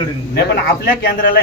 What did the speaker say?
नाही, पण आपल्या केंद्राला.